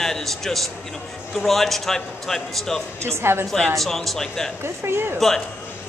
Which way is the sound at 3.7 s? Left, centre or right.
Centre.